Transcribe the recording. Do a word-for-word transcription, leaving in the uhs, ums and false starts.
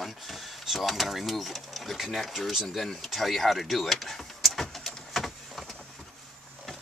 So I'm gonna remove the connectors and then tell you how to do it.